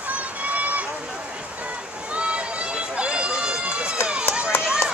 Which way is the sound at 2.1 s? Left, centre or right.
Right.